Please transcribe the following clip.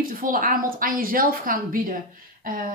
Liefdevolle aanbod aan jezelf gaan bieden.